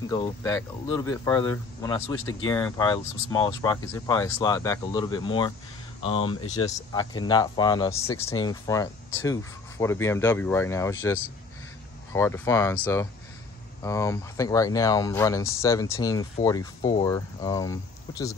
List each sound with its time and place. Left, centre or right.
0.1 s speech: centre